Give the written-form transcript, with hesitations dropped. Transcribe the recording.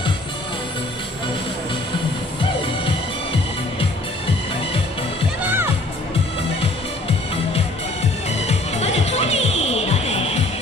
多謝 Tony，多謝。